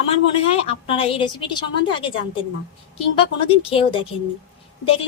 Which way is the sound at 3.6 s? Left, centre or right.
Centre.